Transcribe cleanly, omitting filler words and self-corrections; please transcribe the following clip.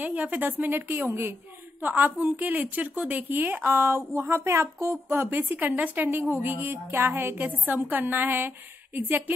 या फिर 10 मिनट के होंगे, तो आप उनके लेक्चर को देखिए। वहाँ पे आपको बेसिक अंडरस्टैंडिंग होगी कि क्या है, कैसे सम करना है, एग्जैक्टली।